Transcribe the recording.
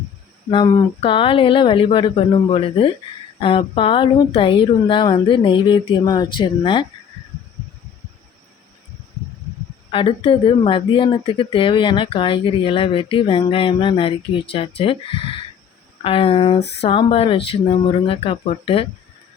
நம் காலையில் வழிபாடு பண்ணும் பொழுது பாலும் தயிரும் தான் வந்து நெய்வேத்தியமாக வச்சுருந்தேன். அடுத்தது மத்தியானத்துக்கு தேவையான காய்கறியெல்லாம் வெட்டி வெங்காயம்லாம் நறுக்கி வச்சாச்சு. சாம்பார் வச்சுருந்தேன் முருங்கைக்காய் போட்டு.